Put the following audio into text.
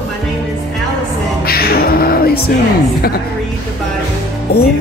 My name is Allison. Allison. Yes, I read the Bible. Oh.